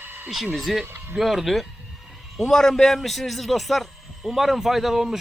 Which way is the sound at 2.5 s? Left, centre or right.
Centre.